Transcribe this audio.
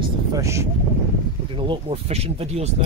The fish. We're doing a lot more fishing videos now.